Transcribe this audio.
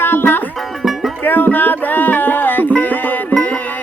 কেউ না দেখে রে।